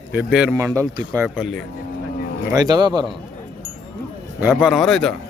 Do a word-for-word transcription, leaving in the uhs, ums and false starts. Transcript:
పెబ్బేరు మండల్, తిప్పాయపల్లి. రైతా వ్యాపారం? వ్యాపారం రైతా?